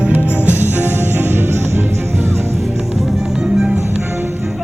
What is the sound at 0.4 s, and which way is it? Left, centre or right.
Music, right.